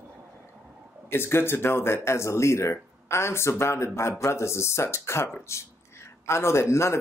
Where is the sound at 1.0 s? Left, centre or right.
Left.